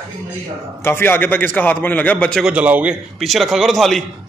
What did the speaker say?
काफी आगे तक इसका हाथ पहुंचने लगा, बच्चे को जलाओगे, पीछे रखा करो थाली।